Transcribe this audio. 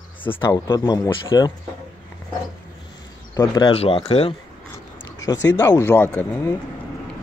Să stau, tot mă mușcă, tot vrea joacă și o să-i dau joacă, nu?